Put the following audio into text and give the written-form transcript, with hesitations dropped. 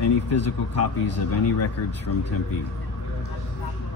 Any physical copies of any records from Tempe.